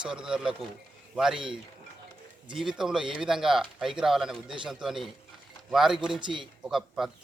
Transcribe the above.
సోదరులకు వారి జీవితంలో ఏ విధంగా పైకి రావాలనే ఉద్దేశంతో వారి గురించి ఒక